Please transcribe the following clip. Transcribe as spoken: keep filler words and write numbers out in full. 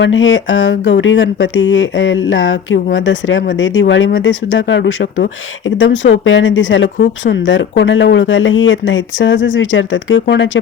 पण हे गौरी गणपतीला किंवा दसऱ्यामध्ये, दिवाळीमध्ये सुद्धा काढू शकतो. एकदम सोपे आणि दिसायला खूप सुंदर, कोणाला ओळखायलाही येत नाहीत. सहजच विचारतात की कोणाचे.